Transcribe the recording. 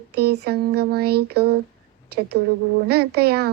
ते संगमाईक चतुर्गुण तया.